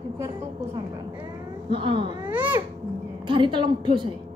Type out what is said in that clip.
Dibar tuku sampean. Heeh. Gari telung dos ae.